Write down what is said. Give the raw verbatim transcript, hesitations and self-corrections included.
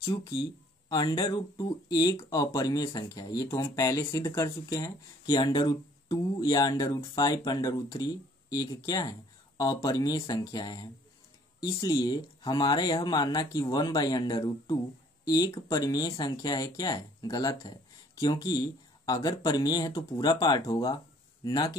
चूंकि under root two एक अपरिमेय संख्या है, ये तो हम पहले सिद्ध कर चुके हैं कि under root two या under root five under root three एक क्या है, अपरिमेय संख्याएं हैं। इसलिए हमारा यह मानना कि one by under root two एक परिमेय संख्या है क्या है, गलत है, क्योंकि अगर परिमेय है तो पूरा पार्ट होगा, ना कि।